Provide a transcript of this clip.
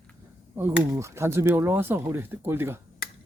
아이고, 단숨에 올라왔어, 우리 골디가.